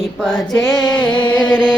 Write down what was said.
નીપજે રે.